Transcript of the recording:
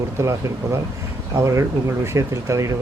உறுத்தலாக இருப்பதால் அவர்கள் உங்கள் விஷயத்தில் தலையிடுவர்.